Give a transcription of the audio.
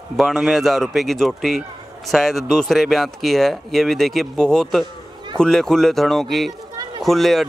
92,000 रुपये की जोटी, शायद दूसरे ब्यांत की है। ये भी देखिए बहुत खुले खुले थनों की, खुले।